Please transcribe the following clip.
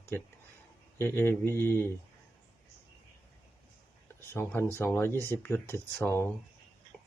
7 AAVE 2220.72.